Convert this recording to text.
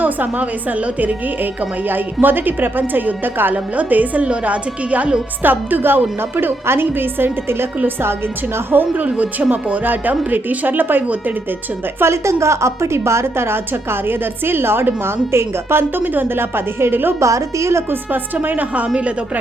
సమావేశంలో తిరిగి ఏకమయ్యాయి. మొదటి ప్రపంచ యుద్ధ కాలంలో దేశంలో రాజకీయాలు స్తబ్దుగా ఉన్నప్పుడు అనీ బీసెంట్ తిలకులు సాగించిన హోం రూల్ ఉద్యమ పోరాటం బ్రిటిషర్లపై ఒత్తిడి తెచ్చింది. ఫలితంగా అప్పటి భారత రాజ్య కార్యదర్శి లార్డ్ మాంటేగ్ 1917లో భారతీయులకు స్పష్టమైన హామీలతో